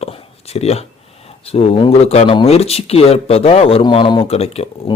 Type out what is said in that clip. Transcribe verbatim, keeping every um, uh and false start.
சரியா? ஸோ உங்களுக்கான முயற்சிக்கு ஏற்ப தான் வருமானமும் கிடைக்கும்.